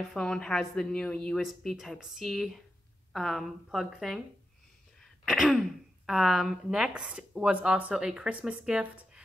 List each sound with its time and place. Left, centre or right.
0.1 s speech: centre
1.4 s a woman's voice: centre
5.2 s throat clearing: centre
6.0 s speech: centre
6.9 s speech: right